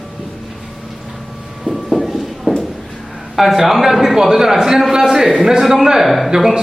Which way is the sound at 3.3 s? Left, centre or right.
Centre.